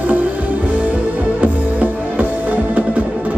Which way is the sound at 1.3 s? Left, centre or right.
Right.